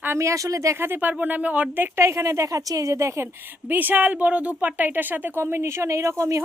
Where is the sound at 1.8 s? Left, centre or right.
Right.